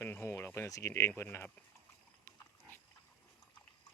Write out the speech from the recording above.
พิ่นฮู้แล้วเพิ่นก็สิกินเองเพิ่นนะครับ